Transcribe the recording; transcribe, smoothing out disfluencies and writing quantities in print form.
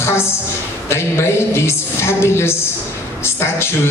Gas, they made these fabulous statues.